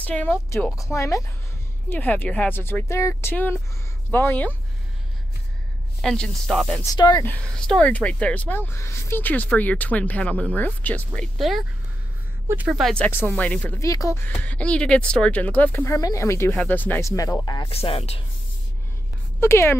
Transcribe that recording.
Steering wheel, dual climate. You have your hazards right there, tune, volume, engine stop and start, storage right there as well. Features for your twin panel moonroof just right there, which provides excellent lighting for the vehicle, and you do get storage in the glove compartment, and we do have this nice metal accent. Looking at our